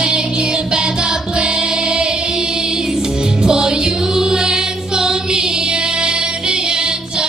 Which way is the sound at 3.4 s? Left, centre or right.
Centre.